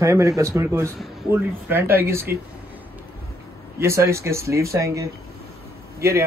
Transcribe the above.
है मेरे कस्टमर को पूरी फ्रंट आएगी इसकी। ये सर इसके स्लीव्स आएंगे। ये।